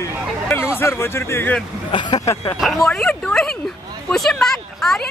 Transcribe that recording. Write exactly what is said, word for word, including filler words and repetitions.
Lose her virginity again. What are you doing? Push him back, Aryan.